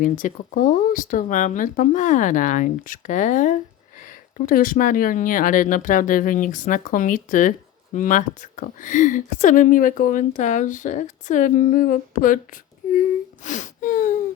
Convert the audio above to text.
Więcej kokos, to mamy pomarańczkę. Tutaj już Mario nie, ale naprawdę wynik znakomity. Matko, chcemy miłe komentarze, chcemy łapeczki.